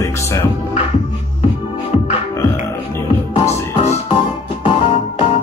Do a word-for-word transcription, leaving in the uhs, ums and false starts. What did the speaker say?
Sample. I don't even know what this is.